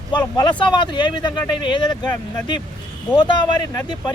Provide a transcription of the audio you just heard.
వాళ్ళ వలసవాదులు ఏ విధంగా అంటే ఏదైతే నది గోదావరి నది.